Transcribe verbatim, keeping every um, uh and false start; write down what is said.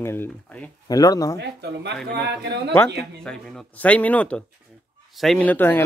En el, Ahí. En el horno. ¿Eh? Esto, lo más que va a querer unos ¿Cuánto? diez minutos. Seis minutos. Seis minutos. Seis minutos en el